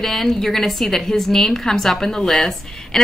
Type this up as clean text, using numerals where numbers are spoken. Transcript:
In, you're going to see that his name comes up in the list, and